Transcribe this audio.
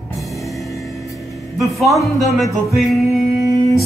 The fundamental things.